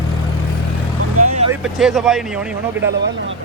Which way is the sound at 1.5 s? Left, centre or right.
Centre.